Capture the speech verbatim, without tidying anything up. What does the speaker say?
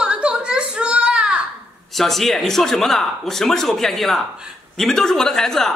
我的通知书啊！小西，你说什么呢？我什么时候偏心了？你们都是我的孩子。